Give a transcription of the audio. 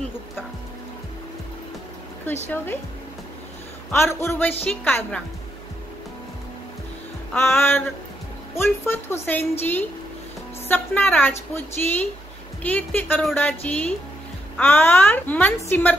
गुप्ता, खुश हो गई, और उर्वशी कालरा और उल्फत हुसैन जी, सपना राजपूत जी, कीर्ति अरोड़ा जी और मन सिमर।